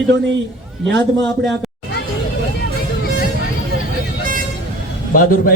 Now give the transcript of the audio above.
શહીદોની યાદમાં આપણે આ બહાદુરભાઈ.